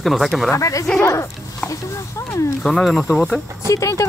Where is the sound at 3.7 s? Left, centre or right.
Left.